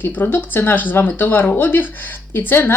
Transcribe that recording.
Продукт, це наш з вами товарообіг, і це